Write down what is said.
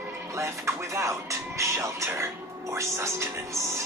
Left without shelter or sustenance.